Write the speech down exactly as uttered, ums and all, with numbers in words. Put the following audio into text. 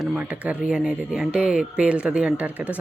అనమాట కర్రీ అనేది. అంటే పేలుతుంది అంటారు కదా.